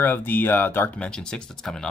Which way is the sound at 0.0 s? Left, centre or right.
Left.